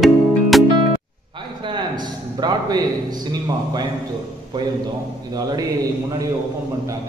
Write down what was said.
Hi friends, Broadway cinema Coimbatore போயிருந்தோம். இது already முன்னாடியே ஓப்பன் பண்ணிட்டாங்க.